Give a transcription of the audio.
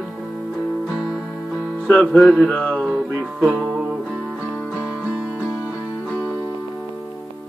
So I've heard it all before.